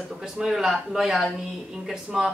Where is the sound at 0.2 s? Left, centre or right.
Centre.